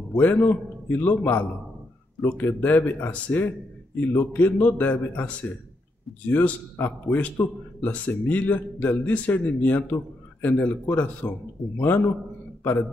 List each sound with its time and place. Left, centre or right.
0.1 s a man's voice: left
2.2 s speech: centre
2.6 s a man's voice: left